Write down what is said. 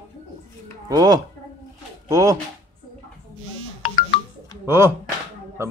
ปู ปู ปู